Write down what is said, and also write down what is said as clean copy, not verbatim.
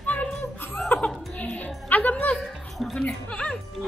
Asam, Mas. Asamnya.